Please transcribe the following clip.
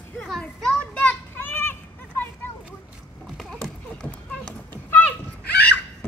Karto.